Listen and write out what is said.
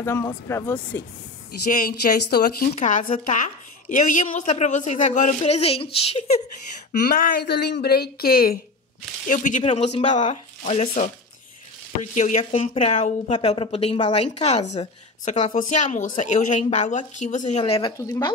Eu mostro pra vocês. Gente, já estou aqui em casa, tá? Eu ia mostrar pra vocês agora o presente. Mas eu lembrei que eu pedi pra moça embalar, olha só. Porque eu ia comprar o papel pra poder embalar em casa. Só que ela falou assim, ah, moça, eu já embalo aqui, você já leva tudo embalado.